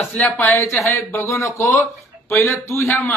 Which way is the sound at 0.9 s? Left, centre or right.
Left.